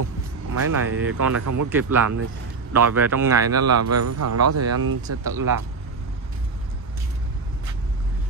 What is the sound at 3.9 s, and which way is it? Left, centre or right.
Speech, right.